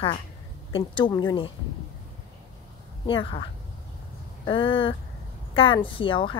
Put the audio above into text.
ค่ะ เป็นจุ่มอยู่นี่ เนี่ยค่ะ ก้านเขียวค่ะ